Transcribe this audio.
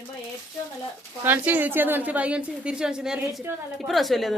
ഏറ്റവും നല്ല കാണിച്ച് ചേച്ചി, അത് കാണിച്ച്, ബായി കാണിച്ച്, തിരിച്ച് കാണിച്ച്, നേരെ തിരിച്ച്. ഇപ്രാവശ്യമല്ലേ അത്?